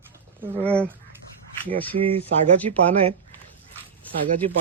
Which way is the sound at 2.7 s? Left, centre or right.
Centre.